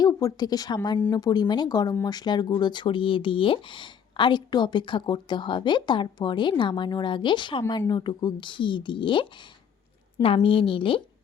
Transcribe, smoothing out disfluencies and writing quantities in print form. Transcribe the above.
উপর থেকে সামান্য পরিমাণে গরম মশলার গুঁড়ো ছড়িয়ে দিয়ে আর একটু অপেক্ষা করতে হবে। তারপরে নামানোর আগে সামান্যটুকু ঘি দিয়ে নামিয়ে নিলে।